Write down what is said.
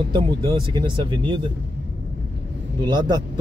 Tanta mudança aqui nessa avenida. Do lado da